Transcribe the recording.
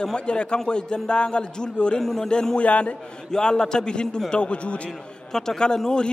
E moƴƴere kanko e denndaangal juulɓe o rennduno ndeen muuyaande, yo Allah tabitin ɗum taw ko juuti. Totta kala nooti.